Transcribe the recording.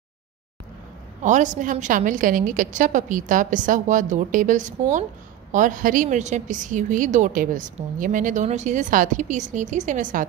और इसमें हम शामिल करेंगे कच्चा पपीता पिसा हुआ 2 टेबलस्पून और हरी मिर्चें पिसी हुई 2 टेबलस्पून। ये मैंने दोनों चीज़ें साथ ही पीस ली थी, इसे मैं साथ।